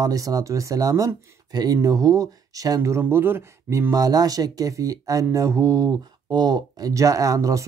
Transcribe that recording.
Aleyhisselatü Vesselam'ın fe innehu şen durum budur. Mimma la şekke fi ennehu o ca'e an.